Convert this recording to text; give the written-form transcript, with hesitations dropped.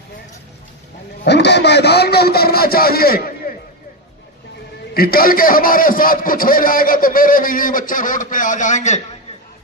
उनको मैदान में उतरना चाहिए कि कल के हमारे साथ कुछ हो जाएगा तो मेरे भी बच्चे रोड पे आ जाएंगे।